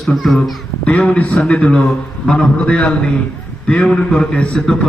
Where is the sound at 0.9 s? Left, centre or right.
Left.